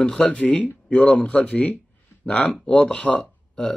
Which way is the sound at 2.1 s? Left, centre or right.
Left.